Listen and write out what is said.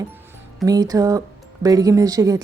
मी इथं बेडगी मिरची घेतली.